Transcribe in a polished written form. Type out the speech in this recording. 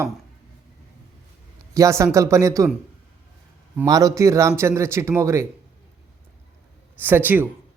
या संकल्पनेतून मारुती रामचंद्र चिटमोगरे, सचिव.